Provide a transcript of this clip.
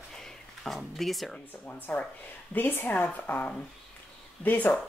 These are things at once. All right. These are